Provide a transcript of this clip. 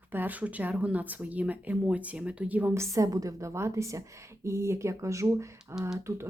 В першу чергу над своїми емоціями. Тоді вам все буде вдаватися. І, як я кажу, тут.